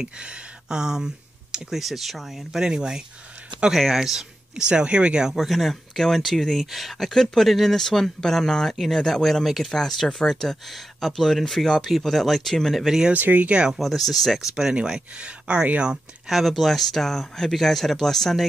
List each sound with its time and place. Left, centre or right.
0.0 s speech: centre
2.6 s speech: centre
5.3 s speech: centre
13.1 s speech: right
13.7 s speech: centre
14.5 s speech: centre
16.3 s speech: centre